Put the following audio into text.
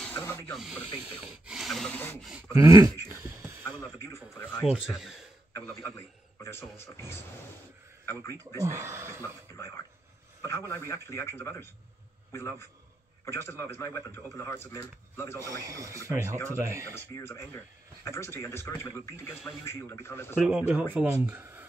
I will love the young for the faith they hold. I will love the old for the wisdom they share. I will love the beautiful for their eyes of 40. sadness. I will love the ugly for their souls of peace. I will greet this day with love in my heart. But how will I react to the actions of others? With love. For just as love is my weapon to open the hearts of men, love is also my shield to repulse the It's very hot today. arrows of hate and the spears of anger. Adversity and discouragement will beat against my new shield and become as the softest But it won't be hot for long.